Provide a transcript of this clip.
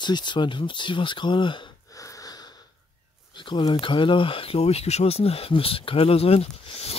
52 war es gerade. Ist gerade ein Keiler, glaube ich, geschossen. Müsste ein Keiler sein.